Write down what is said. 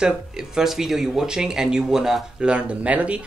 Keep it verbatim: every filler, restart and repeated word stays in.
The first video you're watching and you wanna learn the melody.